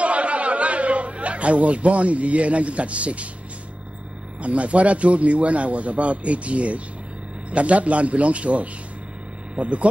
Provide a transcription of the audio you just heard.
I was born in the year 1936, and my father told me when I was about 8 years that that land belongs to us. But because